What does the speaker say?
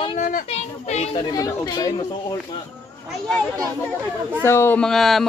So mga.